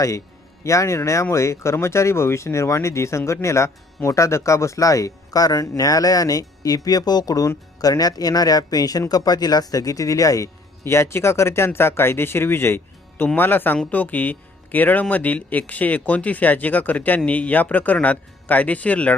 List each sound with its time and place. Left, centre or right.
0.6 s speech: left
10.8 s speech: left